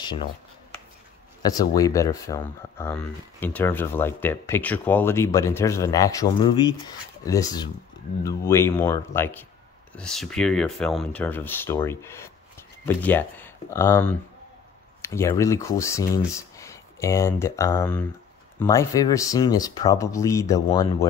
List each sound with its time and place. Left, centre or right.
0.0 s speech: centre
1.4 s speech: centre